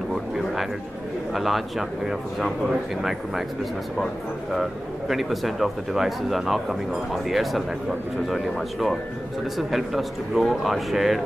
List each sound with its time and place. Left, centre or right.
1.3 s speech: centre
4.6 s speech: centre